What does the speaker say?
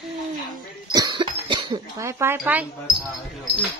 ไป ไป ไป